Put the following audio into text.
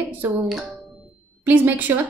So please make sure.